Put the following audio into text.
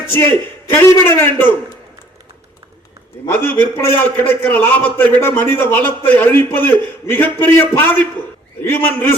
ஆட்சியை கைவிட வேண்டும். மது விற்பனையால் கிடைக்கிற லாபத்தை விட மனித வளத்தை அழிப்பது மிகப்பெரிய பாதிப்பு. ஹியூமன்.